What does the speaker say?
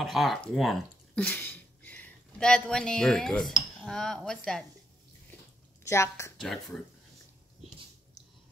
Hot, warm. That one is Very good. What's that? Jack. Jackfruit.